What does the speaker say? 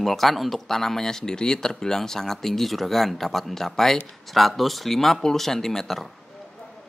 Untuk tanamannya sendiri terbilang sangat tinggi juragan, dapat mencapai 150 cm.